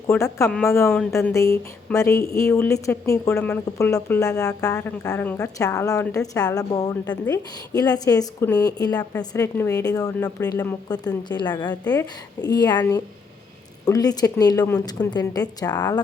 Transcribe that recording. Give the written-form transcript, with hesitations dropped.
కూడా కమ్మగా ఉంటుంది. మరి ఈ ఉల్లి చట్నీ కూడా మనకు పుల్ల పుల్లగా కారం కారంగా చాలా అంటే చాలా బాగుంటుంది. ఇలా చేసుకుని ఇలా పెసరట్టుని వేడిగా ఉన్నప్పుడు ఇలా ముక్క తుంచేలాగా అయితే ఈ ఉల్లి చట్నీలో ముంచుకుని తింటే చాలా.